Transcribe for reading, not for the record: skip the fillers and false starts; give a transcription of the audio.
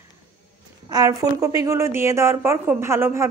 আর ফুলকপিগুলো দিয়ে দেওয়ার পর খুব ভালোভাবে